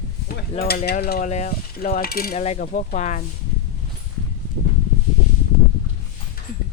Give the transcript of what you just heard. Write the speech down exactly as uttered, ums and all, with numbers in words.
รอแล้วรอแล้ว รอกินอะไรกับพ่อควาน